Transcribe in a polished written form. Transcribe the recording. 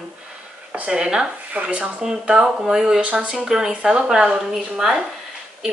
Serena, porque se han juntado, como digo yo, se han sincronizado para dormir mal. Y